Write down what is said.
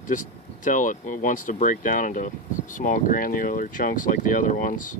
Just tell it wants to break down into small granular chunks like the other ones.